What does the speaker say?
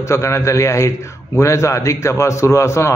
करण्यात आली आहेत. गुन्ह्याचा अधिक तपास सुरू असून.